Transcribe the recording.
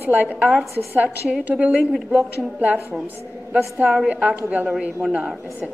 Like Artsy, Saatchi to be linked with blockchain platforms, Vastari, Art Gallery, Monar, etc.